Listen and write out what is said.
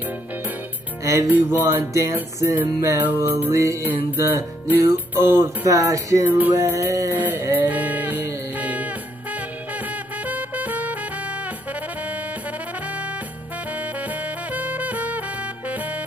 Everyone dancing merrily in the new old-fashioned way.